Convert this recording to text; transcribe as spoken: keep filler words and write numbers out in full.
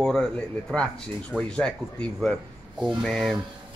Le, le tracce, i suoi executive come.